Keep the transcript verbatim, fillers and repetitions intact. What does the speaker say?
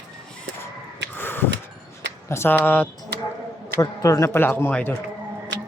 Nasa fourth floor na pala ako, mga idol.